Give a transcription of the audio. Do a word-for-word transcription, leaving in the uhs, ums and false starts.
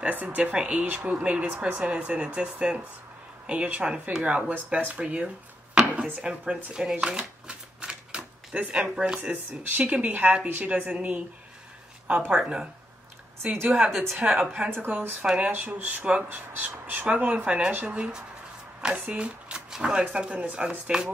That's a different age group. Maybe this person is in a distance and you're trying to figure out what's best for you with this Empress energy. This Empress is, she can be happy. She doesn't need a partner. So you do have the Ten of Pentacles, financial, strugg- struggling financially. I see. I feel like something is unstable.